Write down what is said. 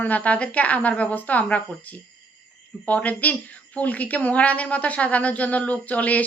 না, তাদেরকে আনার ব্যবস্থা আমরা করছি। পরের দিন ফুলকিকে মহারানীর মতো সাজানোর জন্য লোক চলে।